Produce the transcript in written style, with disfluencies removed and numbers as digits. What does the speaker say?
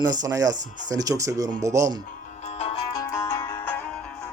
Sana gelsin. Seni çok seviyorum babam.